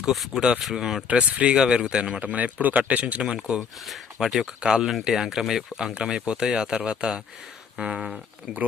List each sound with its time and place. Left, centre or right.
0.0 s speech: centre
1.0 s speech: right
2.2 s speech: right; by 3.6 s centre
3.8 s speech: centre
8.5 s speech: right